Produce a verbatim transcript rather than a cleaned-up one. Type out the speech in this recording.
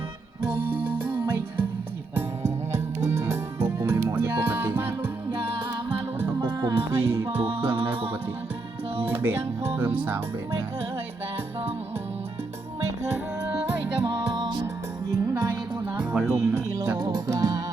ผมไม่ใช่แฟนคุณ นะควบคุมรีโมทได้ปกตินะ แล้วก็ควบคุมที่ตัวเครื่องได้ปกติ อันนี้เบสนะครับเพิ่ม sound เบสได้ ไม่เคยแตะต้อง ไม่เคยจะมอง หญิงใดเท่านั้น volume นะจากตัวเครื่อง